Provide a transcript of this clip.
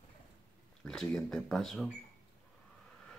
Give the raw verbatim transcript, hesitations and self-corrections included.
El siguiente paso.